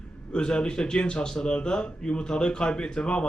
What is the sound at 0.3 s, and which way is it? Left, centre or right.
Speech, left.